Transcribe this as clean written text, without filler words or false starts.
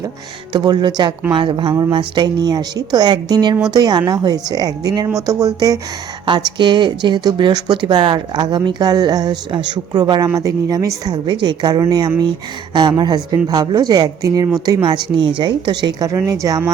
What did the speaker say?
তো বললো যাক মাছ, ভাঙড় মাছটাই নিয়ে আসি। তো একদিনের মতোই আনা হয়েছে। একদিনের মতো বলতে আজকে যেহেতু বৃহস্পতিবার আর আগামীকাল শুক্রবার আমাদের নিরামিষ থাকবে, যেই কারণে আমার হাজব্যান্ড ভাবলো যে একদিনের মতোই মাছ নিয়ে যাই। তো সেই কারণে যা